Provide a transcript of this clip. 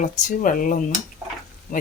തിളച്ച് വെള്ളമൊന്ന്.